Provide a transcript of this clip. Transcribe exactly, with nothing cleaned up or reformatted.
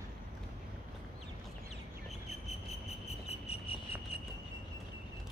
(no speech)